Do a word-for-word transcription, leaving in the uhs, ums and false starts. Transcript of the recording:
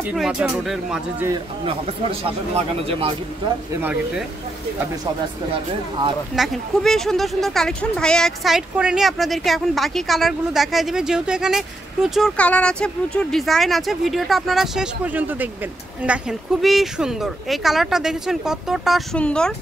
তিন মাথার রোডের মাঝে যে আপনার হকার্স মার্কেটের সাথে লাগানো যে মার্কেটটা, এই মার্কেটে আপনি সব আসতে পারবেন। আর দেখেন খুবই সুন্দর সুন্দর কালেকশন ভাইয়া এক সাইড করে নিয়ে আপনাদেরকে এখন বাকি কালারগুলো দেখাই দিবে। যেহেতু এখানে প্রচুর কালার আছে, প্রচুর ডিজাইন আছে, ভিডিওটা আপনারা শেষ পর্যন্ত দেখবেন। দেখেন খুবই সুন্দর এই কালারটা, দেখেছেন কতটা সুন্দর।